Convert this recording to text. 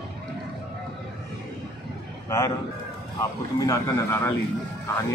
बहरहाल आप कुतुब मीनार का नज़ारा लीजिए, कहानी।